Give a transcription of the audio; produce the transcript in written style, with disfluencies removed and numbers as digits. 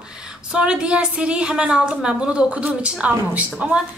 Sonra diğer seriyi hemen aldım ben. Bunu da okuduğum için almamıştım. Ama